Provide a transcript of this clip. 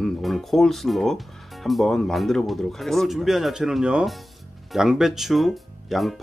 오늘 코울슬로 한번 만들어 보도록 하겠습니다. 오늘 준비한 야채는요, 양배추, 양파,